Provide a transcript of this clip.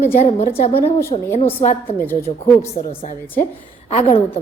જ્યારે મરચાં બનાવો છો ને એનો સ્વાદ તમે જોજો, ખૂબ સરસ આવે છે. આગળ હું